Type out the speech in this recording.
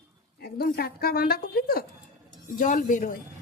একদম টাটকা বাঁধাকপি তো জল বেরোয়।